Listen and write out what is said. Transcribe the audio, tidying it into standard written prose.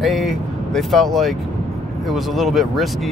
A, they felt like it was a little bit risky.